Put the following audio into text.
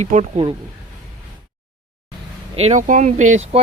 Report করব। এরকম বেশ।